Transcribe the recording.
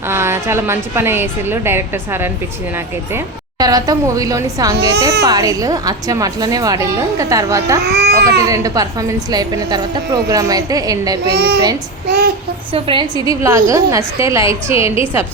చాలా మంచి పని చేసిళ్ళు డైరెక్టర్ సార్ అనిపించింది నాకైతే. తర్వాత మూవీలోని సాంగ్ అయితే పాడిళ్ళు, అచ్చం అట్లనే వాడిళ్ళు. ఇంకా తర్వాత 1-2 పర్ఫార్మెన్స్లు అయిపోయిన తర్వాత ప్రోగ్రామ్ అయితే ఎండ్ అయిపోయింది friends. So friends, ఇది వ్లాగ్. నచ్చితే లైక్ చేయండి, సబ్స్క్రైబ్.